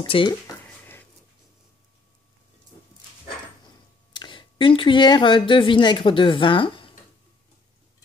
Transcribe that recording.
Une cuillère de vinaigre de vin.